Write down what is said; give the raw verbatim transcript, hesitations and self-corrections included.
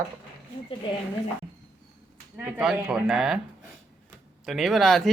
น่าจะแดงด้วยนะ เป็นก้อนขนนะ ตัวนี้เวลาที่